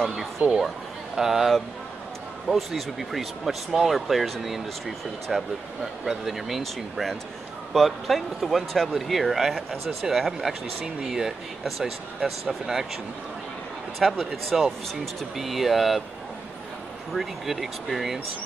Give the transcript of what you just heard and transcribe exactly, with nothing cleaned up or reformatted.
On before. Um, most of these would be pretty much smaller players in the industry for the tablet, rather than your mainstream brands. But playing with the one tablet here, I, as I said, I haven't actually seen the uh, S I S stuff in action. The tablet itself seems to be a pretty good experience.